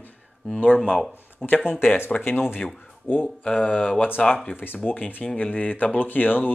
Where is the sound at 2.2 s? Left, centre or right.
Left.